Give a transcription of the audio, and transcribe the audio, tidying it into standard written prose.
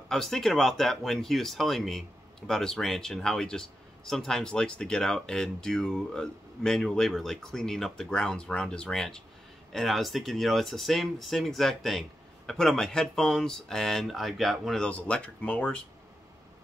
I was thinking about that when he was telling me about his ranch and how he just sometimes likes to get out and do manual labor, like cleaning up the grounds around his ranch. And I was thinking, you know, it's the same exact thing. I put on my headphones and I've got one of those electric mowers.